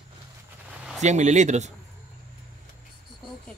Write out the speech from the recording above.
100 mililitros. Creo que